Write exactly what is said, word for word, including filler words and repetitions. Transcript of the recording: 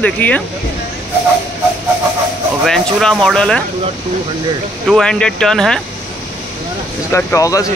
देखिए, Ventura model है, two hundred two hundred ton है। इसका टॉगल।